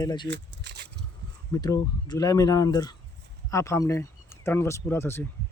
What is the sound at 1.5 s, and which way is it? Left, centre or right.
Speech, centre.